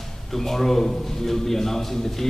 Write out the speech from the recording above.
Tomorrow we'll be announcing the team.